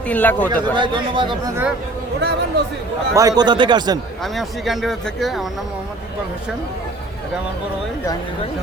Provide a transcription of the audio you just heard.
3 লাখ হতে পারে। ভাই, ধন্যবাদ আপনাদের। ভাই, কোথা থেকে আসছেন? আমি আসছি গ্যান্ডারিয়া থেকে। আমার নাম মোহাম্মদ ইকবাল হোসেন। এটা আমার বড় ভাই জাহাঙ্গীর ভাই।